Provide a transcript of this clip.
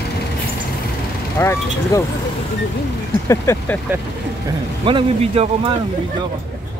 Alright, let's go. Ma, nagbibideo ako, ma. Nagbibideo ako.